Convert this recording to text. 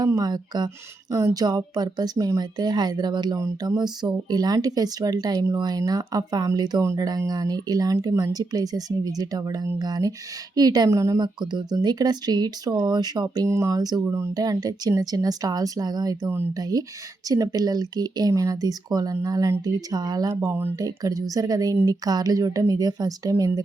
మా యొక్క job purpose మేమైతే హైదరాబాద్లో ఉంటాము. సో, ఇలాంటి ఫెస్టివల్ టైంలో అయినా ఆ ఫ్యామిలీతో ఉండడం గానీ, ఇలాంటి మంచి ప్లేసెస్ని విజిట్ అవ్వడం గానీ, ఈ టైంలోనే మాకు కుదురుతుంది. ఇక్కడ streets shopping malls కూడా ఉంటాయి. అంటే చిన్న చిన్న స్టాల్స్ లాగా అయితే ఉంటాయి. చిన్న పిల్లలకి ఏమైనా తీసుకోవాలన్నా అలాంటివి చాలా బాగుంటాయి. ఇక్కడ చూసారు కదా, ఇన్ని కార్లు చూడటం ఇదే ఫస్ట్ టైం.